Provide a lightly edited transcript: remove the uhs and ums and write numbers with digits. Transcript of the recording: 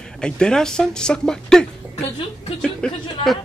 Hey, dead ass son, suck my dick. Could you not?